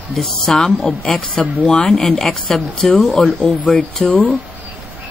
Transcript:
The sum of x sub 1 and x sub 2 all over 2.